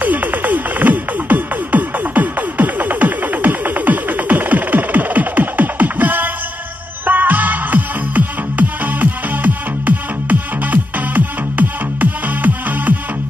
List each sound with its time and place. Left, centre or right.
0.0 s music: right